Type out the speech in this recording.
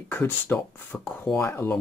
It could stop for quite a long